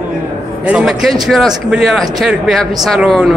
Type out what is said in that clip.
يعني ما كانش في راسك باللي راح تشارك بها في صالون؟